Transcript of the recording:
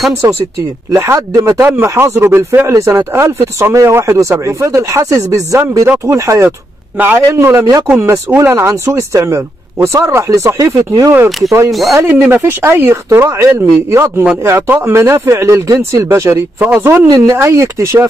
65 لحد ما تم حظره بالفعل سنة 1971، وفضل حاسس بالذنب ده طول حياته مع انه لم يكن مسؤولا عن سوء استعماله. وصرح لصحيفة نيويورك تايمز وقال إن مفيش أي اختراع علمي يضمن إعطاء منافع للجنس البشري، فأظن إن أي اكتشاف.